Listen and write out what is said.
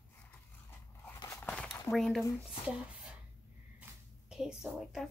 Random stuff. Okay, so like that's